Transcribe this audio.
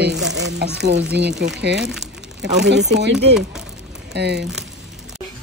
As florzinhas que eu quero. É Talvez esse aqui dê. É.